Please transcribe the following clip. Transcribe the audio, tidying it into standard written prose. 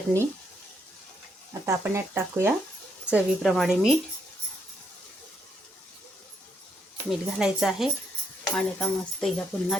चटणी. आता आपण यात टाकूया चवीप्रमाणे मीठ. मीठ घालायचं आहे आणि आता मस्त हिला पुन्हा.